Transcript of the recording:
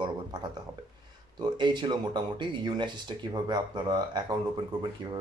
বরাবর পাঠাতে হবে। তো এই ছিল মোটামুটি ইউনিঅ্যাসিস্টে কীভাবে আপনারা অ্যাকাউন্ট ওপেন করবেন, কীভাবে।